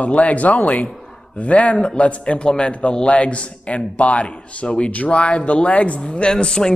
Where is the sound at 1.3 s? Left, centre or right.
Left.